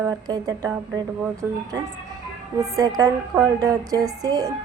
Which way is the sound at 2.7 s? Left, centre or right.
Centre.